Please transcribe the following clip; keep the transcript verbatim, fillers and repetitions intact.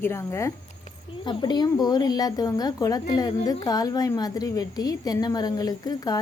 அப்படியும் போர் இல்லாதவங்க குளத்துல இருந்து கால்வாய் மாதிரி வெட்டி தென்னை மரங்களுக்கு கால்.